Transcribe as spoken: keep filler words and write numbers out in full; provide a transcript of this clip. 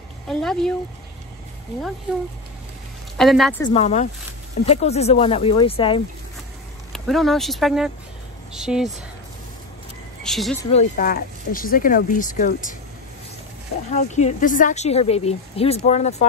I love you. I love you. And then that's his mama. And Pickles is the one that we always say, we don't know if she's pregnant. She's, she's just really fat. And she's like an obese goat. But how cute. This is actually her baby. He was born on the farm.